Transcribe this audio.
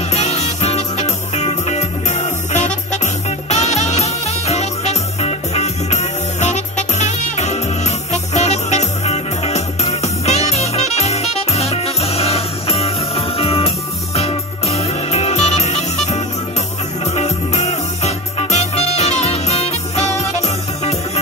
(no speech)